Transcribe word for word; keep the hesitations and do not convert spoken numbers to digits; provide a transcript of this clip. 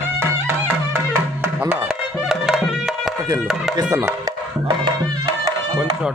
అన్న పక్కకెళ్ళు, తీస్తున్నా కొంచెం.